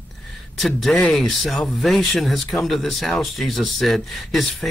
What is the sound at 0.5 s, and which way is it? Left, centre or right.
Speech, centre.